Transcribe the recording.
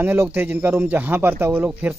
लोग थे जिनका रूम जहाँ पर था वो लोग फिर।